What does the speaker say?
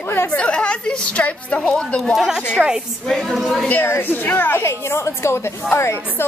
So it has these stripes to hold the washers. They're not stripes. They're stripes. Okay, you know what? Let's go with it. All right, so.